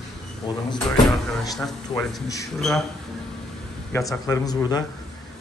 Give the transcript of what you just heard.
Odamız böyle arkadaşlar. Tuvaletimiz şurada. Yataklarımız burada.